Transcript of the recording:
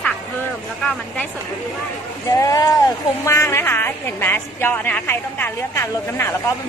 สั่งเพิ่มแล้วก็มันได้ส่วนลดด้วย เด้อคุ้มมากนะคะ เห็นไหมสุดยอดนะคะ ใครต้องการเรื่องการลดน้ำหนักแล้วก็บำ